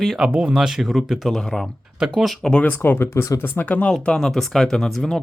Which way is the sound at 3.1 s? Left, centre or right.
Left.